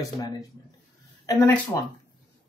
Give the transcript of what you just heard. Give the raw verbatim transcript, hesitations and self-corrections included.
Management. And the next one.